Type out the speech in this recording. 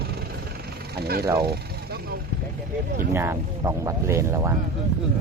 อันนี้เรา ทีมงานต้องบัตรเลนระวัง